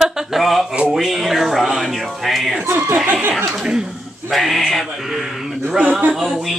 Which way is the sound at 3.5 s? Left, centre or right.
Centre.